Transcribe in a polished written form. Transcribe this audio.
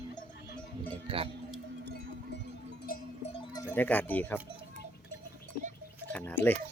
บรรยากาศดีครับ ขนาดเลย